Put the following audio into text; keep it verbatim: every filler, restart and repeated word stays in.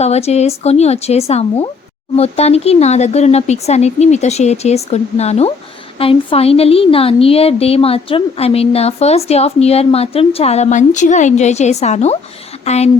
Cover చేసుకొని వచ్చేసాము. మొత్తానికి నా దగ్గర ఉన్న పిక్స్ అన్నిటిని మీతో షేర్ చేసుకుంటున్నాను. అండ్ ఫైనలీ నా new year day మాత్రం, I mean, first day of new year మాత్రం చాలా మంచిగా ఎంజాయ్ చేశాను. అండ్.